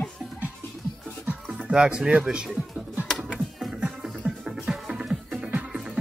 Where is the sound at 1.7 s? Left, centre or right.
Centre.